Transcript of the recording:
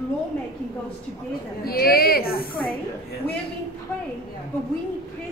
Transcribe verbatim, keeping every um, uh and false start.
Lawmaking goes together. The Yes. church has been praying, we have been praying, but we need.